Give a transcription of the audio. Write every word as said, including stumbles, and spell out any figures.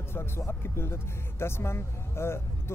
Netzwerk so abgebildet, dass man äh, durch